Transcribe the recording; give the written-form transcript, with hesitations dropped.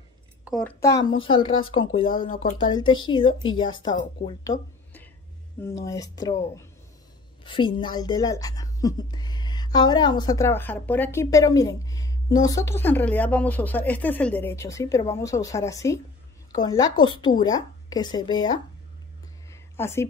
Cortamos al ras con cuidado de no cortar el tejido y ya está oculto nuestro final de la lana. Ahora vamos a trabajar por aquí, pero miren, nosotros en realidad vamos a usar, este es el derecho, ¿sí? Pero vamos a usar así, con la costura que se vea, así.